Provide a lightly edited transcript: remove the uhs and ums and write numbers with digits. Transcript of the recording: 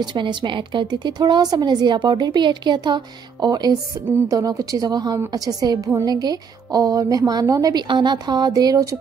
मैंने इसमें ऐड कर दी थी। थोड़ा सा मैंने ज़ीरा पाउडर भी ऐड किया था और इस दोनों कुछ चीज़ों को हम अच्छे से भून लेंगे। और मेहमानों ने भी आना था, देर हो चुकी।